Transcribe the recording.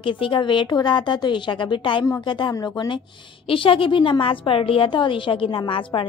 किसी का वेट हो रहा था तो ईशा का भी टाइम हो गया था। हम लोगों ने ईशा की भी नमाज़ पढ़ लिया था और ईशा की नमाज़ पढ़।